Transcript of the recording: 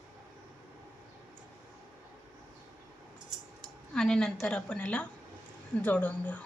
आणि नंतर आपण याला जोडून घेऊ.